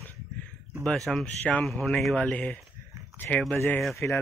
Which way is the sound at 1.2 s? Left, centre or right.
Centre.